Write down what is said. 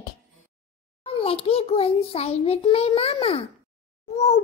Let me go inside with my mama. Oh.